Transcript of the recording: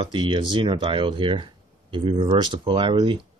The Zener diode here, if we reverse the polarity,